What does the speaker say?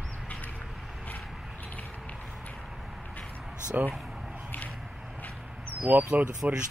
So we'll upload the footage.